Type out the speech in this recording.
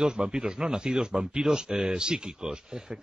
Vampiros no nacidos, vampiros psíquicos.